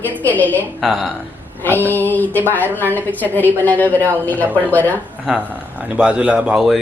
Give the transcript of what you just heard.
लगेच केलेले. आणि इथे बाहेरून आणण्यापेक्षा घरी बनवलं बरं, अवनीला पण बरं. हा, आणि बाजूला भाऊ.